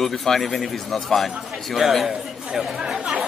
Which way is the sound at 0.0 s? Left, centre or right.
Centre.